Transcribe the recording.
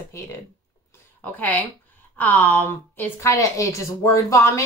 Okay. It's kind of, it just word vomit.